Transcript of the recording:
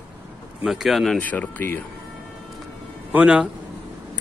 مكانا شرقيا. هنا.